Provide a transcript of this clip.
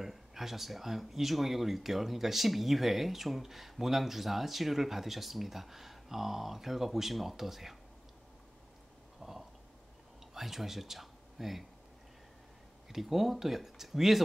하셨어요. 2주 간격으로 6개월, 그러니까 12회 총 모낭주사 치료를 받으셨습니다. 결과 보시면 어떠세요? 많이 좋아지셨죠? 네. 그리고 또 위에서